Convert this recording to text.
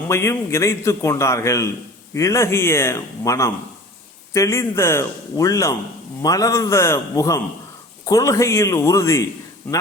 நம்மையும் இணைத்து கொண்டார்கள். இளகிய மனம், தெளிந்த உள்ளம், மலர்ந்த முகம், கொள்கையில் உறுதி.